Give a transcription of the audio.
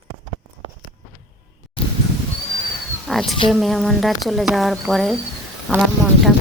আজকে মেহমানরা চলে যাওয়ার পরে আমার মনটা।